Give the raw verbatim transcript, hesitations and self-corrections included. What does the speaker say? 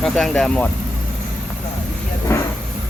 ก็เครื่องเดิมหมด